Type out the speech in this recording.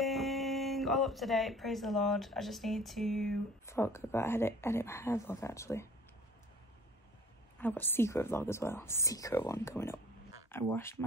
All up to date, praise the Lord. I just need to... Fuck, I've got to edit my hair vlog actually. I've got a secret vlog as well. Secret one coming up. I washed my